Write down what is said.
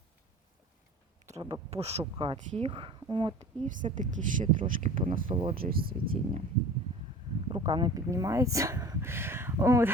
Треба пошукати їх. От, і все-таки ще трошки понасолоджуюсь цвітінням. Рука не піднімається. От.